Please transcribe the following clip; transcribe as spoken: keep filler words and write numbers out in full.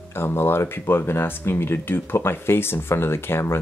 Um, a lot of people have been asking me to do put my face in front of the camera.